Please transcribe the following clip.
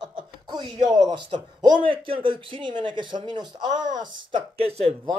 Kui jalastav, ometi on ka üks inimene, kes on minust aastakese.